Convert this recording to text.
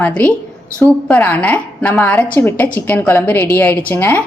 மாதிரி சூப்பரான நம்ம அரைச்சி விட்ட சிக்கன் குழம்பு ரெடி ஆயிடுச்சுங்க.